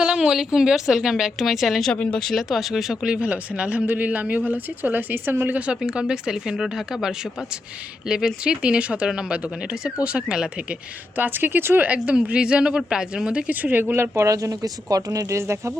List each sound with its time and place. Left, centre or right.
0.0 s a woman's voice: centre
1.9 s speech: centre
2.2 s a man's voice: centre; by 5.5 s right
5.8 s speech: centre
11.2 s a man's voice: right
13.9 s speech: right
14.3 s speech: right